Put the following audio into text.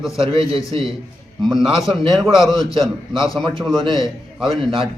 Survey చేసి నేను కూడా ఆ రోజు వచ్చాను, నా సమక్షంలోనే అవన్నీ నాటి.